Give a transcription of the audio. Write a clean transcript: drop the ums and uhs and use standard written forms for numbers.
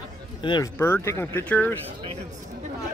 And there's Bird taking pictures.